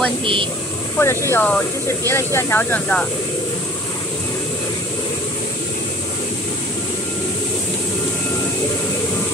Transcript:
问题，或者是有就是别的需要调整的。